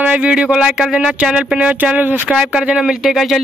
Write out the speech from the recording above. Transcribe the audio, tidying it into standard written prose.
Video को like कर देना, चैनल पर नए चैनल सब्सक्राइब कर देना। मिलते हैं।